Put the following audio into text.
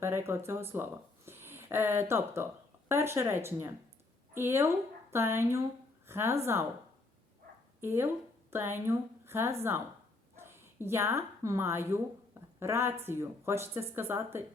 Переклад цього слова. Тобто, перше речення. Eu tenho razão. Eu tenho razão. Я маю рацію. Хочеться сказати.